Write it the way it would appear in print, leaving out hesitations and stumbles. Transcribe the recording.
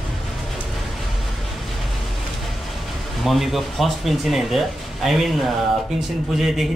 मम्मीको first pension होइन, I mean pension बुझेदेखि।